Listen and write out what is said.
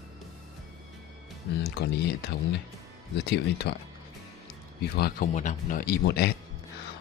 Quản lý hệ thống này, giới thiệu điện thoại Vivo 2015 nó i1S.